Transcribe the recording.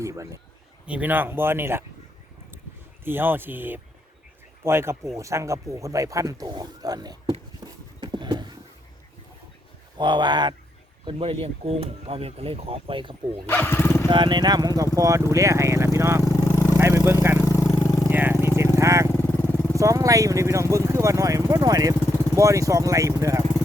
บัดนี้นี่พี่น้องบ่อนี่แหละ ที่เฮาสิ ปล่อยกระปูสั่งกระปูคนไป1,000ตัวตอนนี้ เพราะว่าเพิ่นบ่ได้เลี้ยงกุ้งพ่อเพียงก็เลยขอปล่อยกระปูพี่น้องก็ในนามของกับพ่อดูแลให้ล่ะพี่น้อง ไปเบิ่งกัน เนี่ยนี่เส้นทาง2 ไร่มันนี่พี่น้องเบิ่งคือว่าน้อยบ่น้อยเนี่ยบ่อนี่2 ไร่พุ่นเด้อครับ